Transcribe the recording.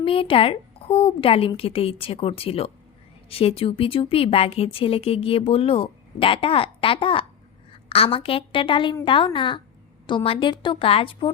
মেয়েটার খুব ডালিম খেতে ইচ্ছে করছিল। সে চুপি চুপি বাঘের ছেলেকে গিয়ে বলল, দাদা দাদা, আমাকে একটা ডালিম দাও না, তোমাদের তো গাছ।